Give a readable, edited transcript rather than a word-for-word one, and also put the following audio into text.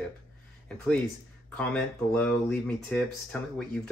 And please comment below, leave me tips, tell me what you've